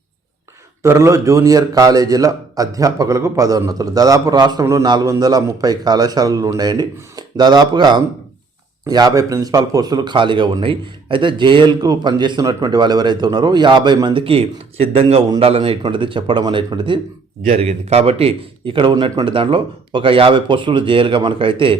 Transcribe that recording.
త్వరలో జూనియర్ కాలేజీల అధ్యాపకులకు పదోన్నతులు. దాదాపు రాష్ట్రంలో 430 కళాశాలలు ఉన్నాయండి. దాదాపుగా 50 ప్రిన్సిపాల్ పోస్టులు ఖాళీగా ఉన్నాయి. అయితే జేఎల్కు పనిచేస్తున్నటువంటి వాళ్ళు ఎవరైతే ఉన్నారో 50 మందికి సిద్ధంగా ఉండాలనేటువంటిది చెప్పడం అనేటువంటిది జరిగింది. కాబట్టి ఇక్కడ ఉన్నటువంటి దాంట్లో ఒక 50 పోస్టులు జేఎల్గా మనకైతే.